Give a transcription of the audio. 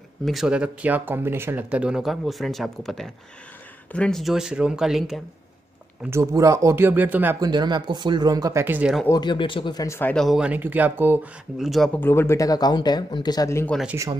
Mix होता है तो क्या कॉम्बिनेशन लगता है दोनों का, वो फ्रेंड्स आपको पता है। तो फ्रेंड्स जो इस रोम का लिंक है, जो पूरा OTA update, तो मैं आपको इन दोनों में आपको फुल रोम का पैकेज दे रहा हूँ। OTA update से कोई फ्रेंड्स फ़ायदा होगा नहीं, क्योंकि आपको जो आपको ग्लोबल बेटा का अकाउंट है उनके साथ लिंक होना चाहिए।